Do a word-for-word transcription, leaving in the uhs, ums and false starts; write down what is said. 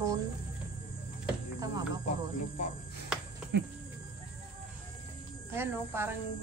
Coron. Tama ba, Coron? Lupak. Ayan o, parang.